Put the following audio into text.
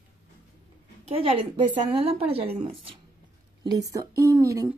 Que ya les, están las lámparas, ya les muestro. Listo, y miren.